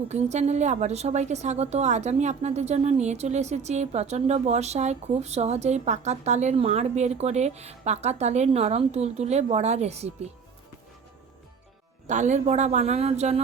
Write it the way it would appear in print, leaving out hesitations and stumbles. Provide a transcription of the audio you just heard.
Cooking চ্যানেলে আবারও সবাইকে স্বাগত। আজ আমি আপনাদের জন্য নিয়ে চলে এসেছি এই প্রচণ্ড বর্ষায় খুব সহজেই পাকা তালের মাড় বের করে পাকা তালের নরম তুলতুলে বড়া রেসিপি। তালের বড়া বানানোর জন্য